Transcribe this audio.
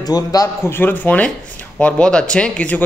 जोरदार खूबसूरत फ़ोन है और बहुत अच्छे हैं। किसी को।